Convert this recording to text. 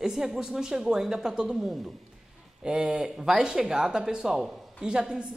Esse recurso não chegou ainda para todo mundo. Vai chegar, tá, pessoal? E já tem sido